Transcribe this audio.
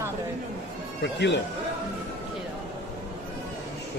Per kilo. Kilo.